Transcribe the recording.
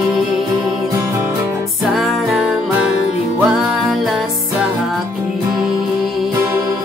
At sana maniwala sa akin.